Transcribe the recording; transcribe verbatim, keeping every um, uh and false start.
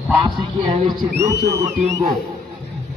वापसी की है निश्चित रूप से उनको टीम को।